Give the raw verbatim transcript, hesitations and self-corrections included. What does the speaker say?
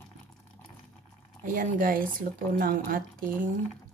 Ayan guys, luto na ang ating